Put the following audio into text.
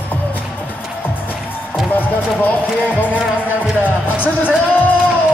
마스코트 버키의 공연을 함께합니다. 박수 주세요.